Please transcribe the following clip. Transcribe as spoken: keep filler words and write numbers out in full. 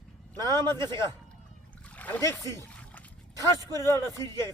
না, মাছ গেছে গা, আমি দেখছি ঠাস করে জালটা ছিঁড়ে।